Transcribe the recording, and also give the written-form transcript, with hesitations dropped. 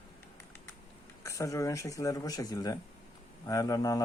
Kısaca oyun şekilleri bu şekilde. Ayarlarını anlat.